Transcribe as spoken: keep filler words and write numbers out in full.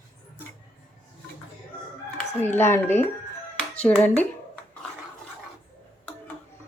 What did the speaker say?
So ఇలా అండి, చూడండి.